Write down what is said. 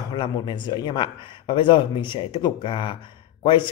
Là 1,5 mét anh em ạ. Và bây giờ mình sẽ tiếp tục quay.